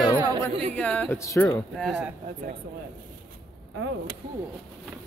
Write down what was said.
Well with the, That's true. Yeah, that's excellent. Oh, cool.